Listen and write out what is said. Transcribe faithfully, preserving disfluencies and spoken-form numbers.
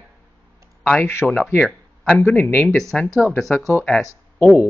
I shown up here. I'm going to name the center of the circle as O.